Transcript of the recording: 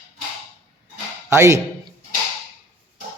आई.